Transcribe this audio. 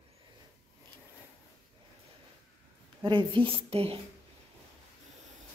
Reviste.